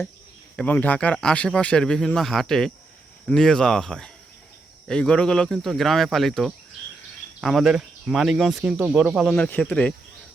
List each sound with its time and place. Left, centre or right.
0.5 s speech: left; by 6.5 s centre
7.4 s speech: centre
8.6 s speech: centre
9.0 s speech: centre
9.5 s speech: left